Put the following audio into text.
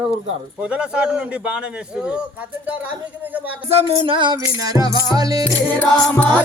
పొదల సాటు నుండి బాణం వేస్తుంది. సమున వినరవాలి. రామ.